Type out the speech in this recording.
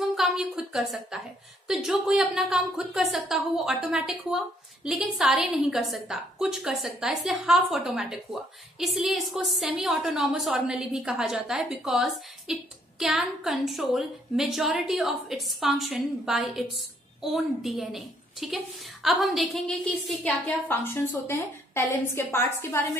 काम ये खुद कर सकता है। तो जो कोई अपना काम खुद कर सकता हो वो ऑटोमेटिक हुआ, लेकिन सारे नहीं कर सकता, कुछ कर सकता है, इसलिए हाफ ऑटोमेटिक हुआ। इसलिए इसको semi autonomous organelle भी कहा जाता है, because it can control majority of its function by its own DNA। ठीक है, अब हम देखेंगे कि इसके क्या क्या फंक्शंस होते हैं। पहले हम इसके पार्ट्स के बारे में।